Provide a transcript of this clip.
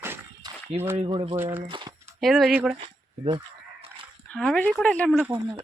ഈ വഴി കൂടെ പോയാലോ? ഏത് വഴി കൂടെ? ഇത്. ആ വഴി കൂടെ അല്ല നമ്മൾ പോകുന്നത്.